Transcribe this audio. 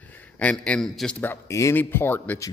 And just about any part that you